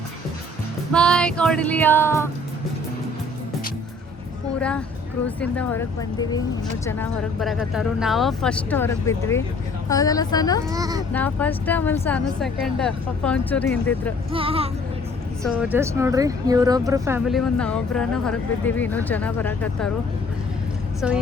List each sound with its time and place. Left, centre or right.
0.9 s speech: centre
5.2 s a woman's voice: centre
10.7 s speech: centre
11.1 s speech: centre
14.3 s speech: centre
15.4 s speech: centre
21.0 s speech: centre